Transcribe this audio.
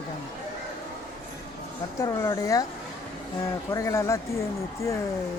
இருக்காங்க. பக்தர்களுடைய குறைகளெல்லாம்.